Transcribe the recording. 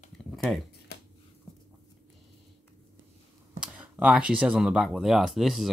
Okay. Oh, it actually says on the back what they are. So this is a